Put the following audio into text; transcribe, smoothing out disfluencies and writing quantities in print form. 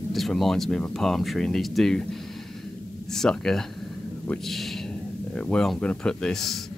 Just reminds me of a palm tree, and these do sucker, which where I'm going to put this.